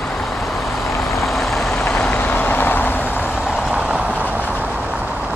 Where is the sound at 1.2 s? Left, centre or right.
Centre.